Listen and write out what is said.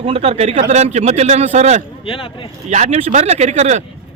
ಗುಂಡ್ಕರ್ ಕರಿಕತ್ರ ಏನ್ ಕಿಮ್ಮತ್ತಿಲ್ಲ ಸರ್? 2 ನಿಮಿಷ ಬರ್ಲ ಕರಿಕರ್.